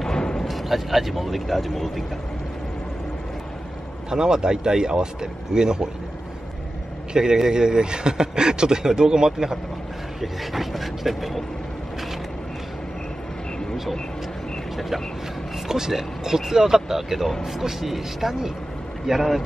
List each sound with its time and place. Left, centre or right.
0.0 s a sound: centre
0.5 s speech: centre
4.1 s a man's voice: centre
7.2 s a man's voice: centre
10.2 s speech: centre
15.7 s a man's voice: centre